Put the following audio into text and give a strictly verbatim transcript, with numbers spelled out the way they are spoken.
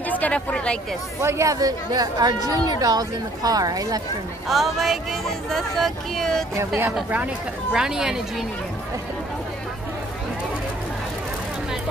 Just gonna put it like this. Well, yeah, the, the our junior doll's in the car. I left her in the car. Oh my goodness, that's so cute. Yeah, we have a brownie, brownie and a junior.